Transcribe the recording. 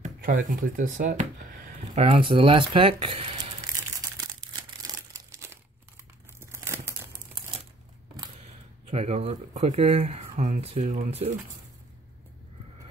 Try to complete this set. Alright, on to the last pack. Try to go a little bit quicker. 1, 2, 1, 2.